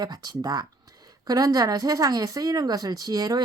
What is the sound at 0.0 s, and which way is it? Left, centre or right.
Speech, right.